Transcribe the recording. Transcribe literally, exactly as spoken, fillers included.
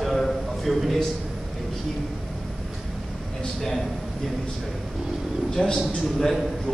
A few minutes, they keep and stand near his face, just to let.